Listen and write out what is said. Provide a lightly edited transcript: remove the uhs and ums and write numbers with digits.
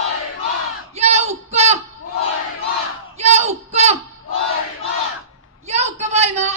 Voima! Joukko! Voima! Joukko! Voima! Joukkovoimaa.